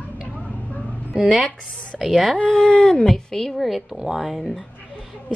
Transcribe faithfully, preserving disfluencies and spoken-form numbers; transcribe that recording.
Next, ayan, my favorite one.